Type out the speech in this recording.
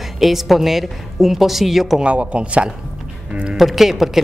Es poner un pocillo con agua con sal. ¿Por qué? Porque